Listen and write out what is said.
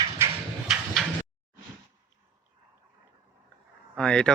এটা।